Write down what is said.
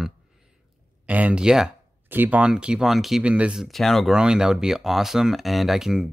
And yeah, keep on keeping this channel growing. That would be awesome. And I can